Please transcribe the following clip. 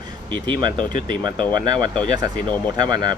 Iddhimanto jutimanto vaṇṇavanto yasassino, modamānā